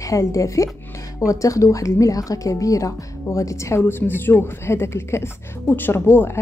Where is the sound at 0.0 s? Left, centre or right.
Left.